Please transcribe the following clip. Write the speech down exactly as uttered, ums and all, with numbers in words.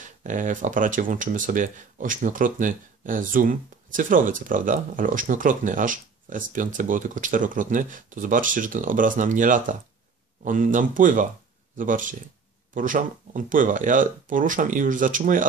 W aparacie włączymy sobie ośmiokrotny zoom, cyfrowy co prawda, ale ośmiokrotny aż, w S pięć było tylko czterokrotny, to zobaczcie, że ten obraz nam nie lata. On nam pływa. Zobaczcie, poruszam, on pływa. Ja poruszam i już zatrzymuję,